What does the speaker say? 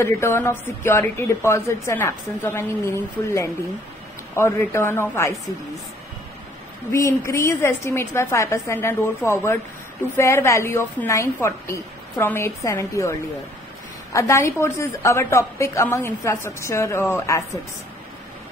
Return of security deposits and absence of any meaningful lending or return of ICDs. We increased estimates by 5% and roll forward to fair value of 940 from 870 earlier. Adani Ports is our top pick among infrastructure assets.